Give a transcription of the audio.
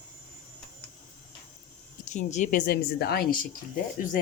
İkinci bezemizi de aynı şekilde üzerine.